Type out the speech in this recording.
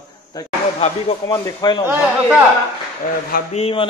তাকে মই ভাবিক অকণমান দেখুৱাই লওঁ। ভাবি মানে।